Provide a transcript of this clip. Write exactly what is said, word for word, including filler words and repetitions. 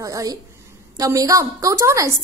Ấy. Đồng ý không? Câu chốt này.